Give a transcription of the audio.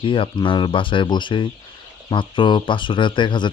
কি আপনার বাসায় বসেই মাত্র 500 টাকাতে 1000।